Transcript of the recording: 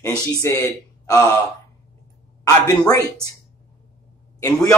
And she said, I've been raped. And we